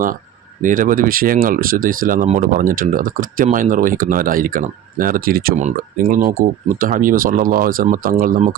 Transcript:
നിരവധി വിഷയങ്ങൾ വിശുദ്ധ ഇസ്ലാം നമ്മോട് പറഞ്ഞിട്ടുണ്ട്. അത് കൃത്യമായി നിർവഹിക്കുന്നവരായിരിക്കണം. നേരെ തിരിച്ചുമുണ്ട്. നിങ്ങൾ നോക്കൂ, മുത്ത് ഹബീബ് സല്ലല്ലാഹു അലൈഹി വസല്ലം തങ്ങൾ നമുക്ക്